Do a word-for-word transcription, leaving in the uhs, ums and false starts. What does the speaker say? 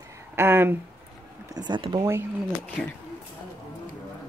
Um, is that the boy? Let me look here.